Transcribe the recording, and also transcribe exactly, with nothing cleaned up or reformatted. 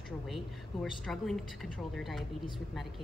Weight, who are struggling to control their diabetes with medication.